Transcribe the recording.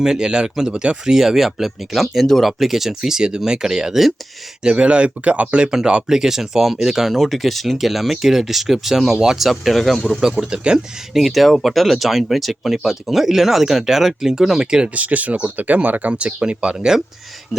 Female எல்லாருக்குமே வந்து பார்த்தீங்கன்னா ஃப்ரீயாகவே அப்ளை பண்ணிக்கலாம். எந்த ஒரு அப்ளிகேஷன் ஃபீஸ் எதுவுமே கிடையாது. இந்த வேலைவாய்ப்புக்கு அப்ளை பண்ணுற அப்ளிகேஷன் ஃபார்ம், இதுக்கான நோட்டிஃபிகேஷன் லிங்க் எல்லாமே கீழே டிஸ்கிரிப்ஷன், நம்ம வாட்ஸ்அப், டெலிகிராம் குரூப்பில் கொடுத்துருக்கேன். நீங்கள் தேவைப்பட்டால் அதில் ஜாயின் பண்ணி செக் பண்ணி பார்த்துக்கோங்க. இல்லைனா அதுக்கான டேரக்ட் லிங்க்கும் நம்ம கீழே டிஸ்கிரிப்ஷனில் கொடுத்துருக்கேன். மறக்காமல் செக் பண்ணி பாருங்கள். இந்த